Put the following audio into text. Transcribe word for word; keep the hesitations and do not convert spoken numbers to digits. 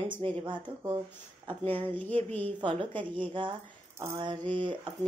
मेरे बातों को अपने लिए भी फॉलो करिएगा और अपने।